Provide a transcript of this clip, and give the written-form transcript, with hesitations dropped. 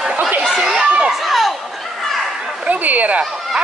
Oké, Sim, kom op. Proberen.